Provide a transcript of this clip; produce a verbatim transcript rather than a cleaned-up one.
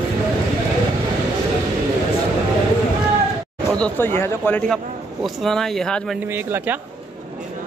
और दोस्तों यह जो क्वालिटी का पोस्ता दाना है यह आज मंडी में एक लाख क्या।